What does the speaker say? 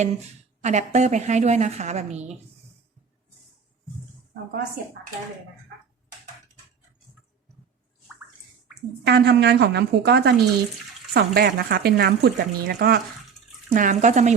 เป็นอะแดปเตอร์ไปให้ด้วยนะคะ แบบนี้ เราก็เสียบปลั๊กได้เลยนะคะ การทำงานของน้ำพุก็จะมี2แบบนะคะ เป็นน้ำผุดแบบนี้แล้วก็ น้ำก็จะมาอยู่